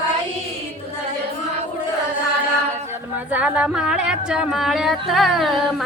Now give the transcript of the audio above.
जन्म झाला माळ्याच्या माळ्यात.